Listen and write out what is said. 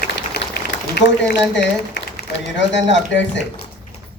ఇంకొకటి ఏంటంటే మరి ఈరోజన్నా అప్డేట్సే.